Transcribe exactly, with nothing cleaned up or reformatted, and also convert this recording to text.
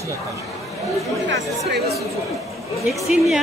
Ek sien, ja.